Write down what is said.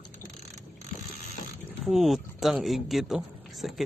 Putang igit oh. Sakit.